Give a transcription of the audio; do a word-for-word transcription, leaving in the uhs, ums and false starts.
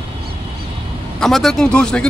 আমাদের কোনো দোষ নেই।